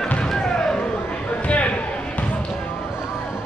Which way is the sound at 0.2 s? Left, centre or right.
Centre.